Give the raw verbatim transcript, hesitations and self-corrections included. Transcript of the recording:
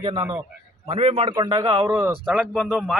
ನಾನು ಮನವಿ ಮಾಡಿಕೊಂಡಾಗ ಅವರು ಸ್ಥಳಕ್ಕೆ ಬಂದು.